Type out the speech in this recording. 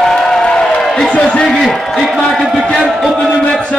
Ik zou zeggen, ik maak het bekend op mijn website.